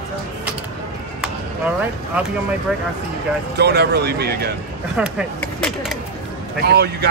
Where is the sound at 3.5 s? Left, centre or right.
Right.